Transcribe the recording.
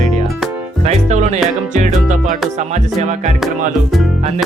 Media. క్రైస్తవులను ఏకం చేయడంతో పాటు సమాజ సేవా కార్యక్రమాలు అన్ని.